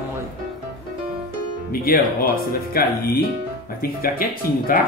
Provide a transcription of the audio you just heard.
Miguel, ó, você vai ficar aí, mas tem que ficar quietinho, tá?